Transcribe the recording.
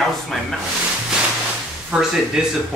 Douse my mouth. First it disappoints.